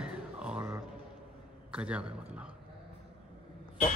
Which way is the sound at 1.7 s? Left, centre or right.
Centre.